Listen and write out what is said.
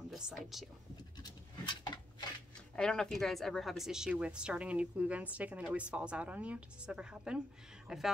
On this side too. I don't know if you guys ever have this issue with starting a new glue gun stick and then it always falls out on you. Does this ever happen? I found